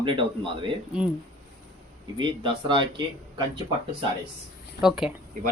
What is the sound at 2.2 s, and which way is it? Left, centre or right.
Speech, centre.